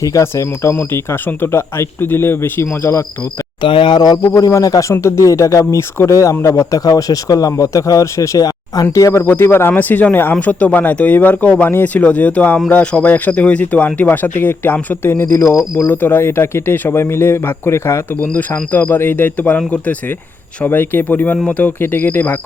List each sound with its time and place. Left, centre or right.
0.0 s speech: left
3.6 s speech: left
4.3 s speech: left
9.2 s speech: left
15.3 s speech: left
15.9 s speech: left